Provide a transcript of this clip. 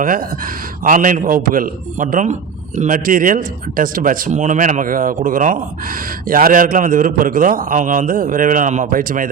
Online வகுப்புகள் மற்றும் material, test batch மூணுமே நமக்கு கொடுக்குறோம். யார் யாருக்கெல்லாம் வந்து விருப்பம் இருக்குதோ அவங்க வந்து விரைவில் நம்ம பயிற்சி மையத்தை.